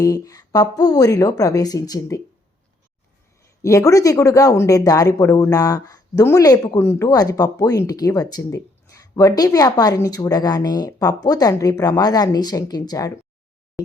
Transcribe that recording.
పప్పు ఊరిలో ప్రవేశించింది. ఎగుడు దిగుడుగా ఉండే దారి పొడవునా దుమ్ము లేపుకుంటూ అది పప్పు ఇంటికి వచ్చింది. వడ్డీ వ్యాపారిని చూడగానే పప్పు తండ్రి ప్రమాదాన్ని శంకించాడు.